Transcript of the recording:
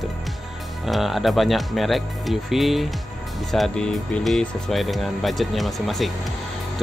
Ada banyak merek UV, bisa dipilih sesuai dengan budgetnya masing-masing.